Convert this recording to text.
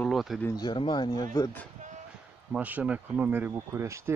Rulotă din Germania, văd mașină cu numere bucureștene.